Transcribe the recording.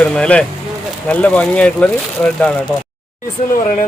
വരുന്നത് അല്ലേ? നല്ല ഭംഗിയായിട്ടുള്ളൊരു റെഡാണ് കേട്ടോ. പീസ് എന്ന് പറയുന്നത്.